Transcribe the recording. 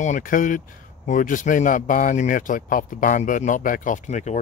Want to coat it, or it just may not bind. You may have to like pop the bind button back off to make it work.